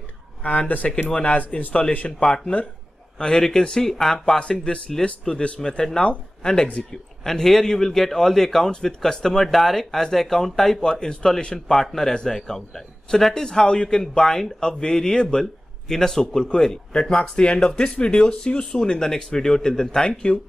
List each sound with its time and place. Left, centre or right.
0.4 s speech: left
2.1 s a man's voice: centre
4.4 s speech: left
5.6 s speech: centre
6.0 s a man's voice: left
7.2 s a man's voice: centre